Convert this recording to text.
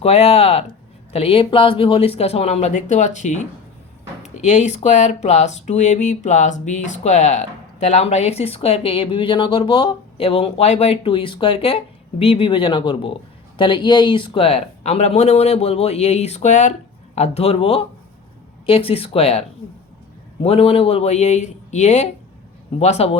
Square. তাহলে a plus b whole square সমান আমরা দেখতে পাচ্ছি a square plus two a b plus b square। তাহলে আমরা এক্স স্কোয়ারকে এ বিবেচনা করব এবং Y by two স্কোয়ারকে বি বিবেচনা করব। তাহলে এ স্কোয়ার, আমরা মনে মনে বলবো এ স্কোয়ার আর ধরবো এক্স স্কোয়ার। মনে মনে বলবো এ, এ বসাবো।